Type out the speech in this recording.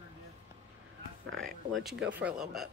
All right, we'll let you go for a little bit.